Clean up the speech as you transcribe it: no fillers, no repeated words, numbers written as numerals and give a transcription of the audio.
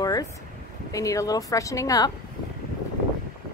They need a little freshening up.